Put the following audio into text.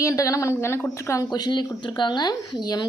என்ற கணம் நமக்கு என்ன கொடுத்துருக்காங்க? கொஷின்லேயே கொடுத்துருக்காங்க. எம்.